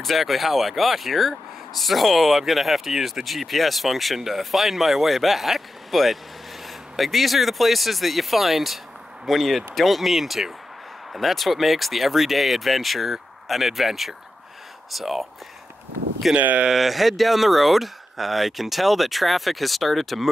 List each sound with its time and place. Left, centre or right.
0.0 s speech: centre
16.3 s speech: right
16.6 s speech: centre